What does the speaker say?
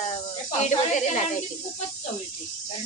कीड वगैरे लागायची. खूपच चव येते. कारण.